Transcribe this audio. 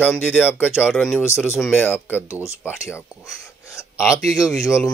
आमदीद है आपका चाडरा न्यूज़ सर्विस में, मैं आपका दोस्त बाट याकूब। आप ये जो विजुअल।